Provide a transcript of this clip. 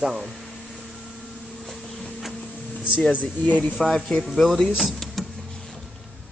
Down. See, it has the E85 capabilities.